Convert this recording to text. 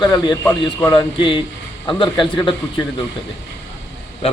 సౌకర్యాలు ఏర్పాటు చేసుకోవడానికి అందరు కలిసికట్టు కృషి చేయడం జరుగుతుంది.